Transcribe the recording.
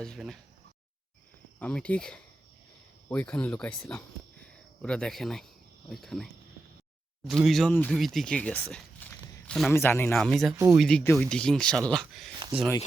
আসবে না। আমি ঠিক ওইখানে লুকাইছিলাম, ওরা দেখে নাই। ওইখানে দুইজন দুই দিকে গেছে। এখন আমি জানি না, আমি যাবো ওই দিক দিয়ে ওই দিকে ইনশাল্লাহ যেন।